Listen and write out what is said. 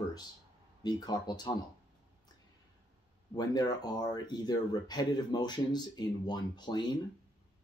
The carpal tunnel. When there are either repetitive motions in one plane,